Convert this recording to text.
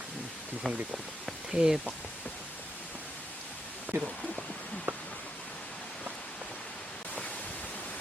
등산객. 대박.